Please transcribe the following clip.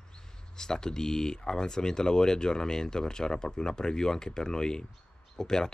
Stato di avanzamento lavori e aggiornamento, perciò era proprio una preview anche per noi operatori.